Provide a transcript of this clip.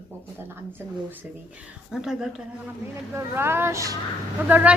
Pupunta na kami sa grocery. Ang tagal talaga kami nag-rush. Nag-rush.